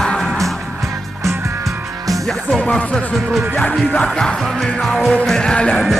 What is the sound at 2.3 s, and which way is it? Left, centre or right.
Music, centre.